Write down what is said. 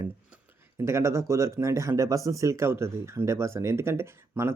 ఇంతకంటే తక్కువ దొరుకుతుందంటే 100% సిల్క్ అవుతుంది, 100%. ఎందుకంటే మనం.